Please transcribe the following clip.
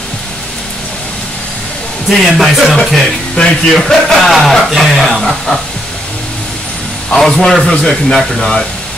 Damn, nice jump kick. Thank you. God damn. I was wondering if it was going to connect or not.